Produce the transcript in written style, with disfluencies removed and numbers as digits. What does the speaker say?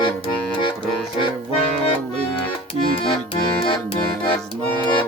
Проживали і біди не знали.